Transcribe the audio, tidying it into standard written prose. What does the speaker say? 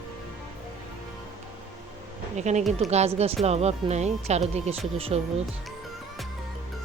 এখানে কিন্তু গাছগাছলা অভাব নাই, চারিদিকে শুধু সবুজ।